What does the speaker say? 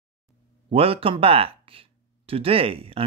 Welcome back. Today I'm